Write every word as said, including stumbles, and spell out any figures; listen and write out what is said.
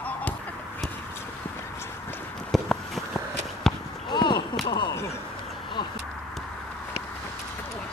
Oh.